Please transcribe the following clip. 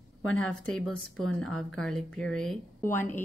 1/2 tablespoon of garlic puree, 1/8